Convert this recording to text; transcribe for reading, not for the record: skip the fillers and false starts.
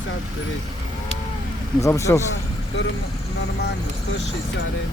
50 беріть. За все. То нормально, 160 гривень.